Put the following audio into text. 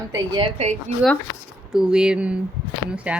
તૈયાર થઈ ગયું તુવેરનું શાક.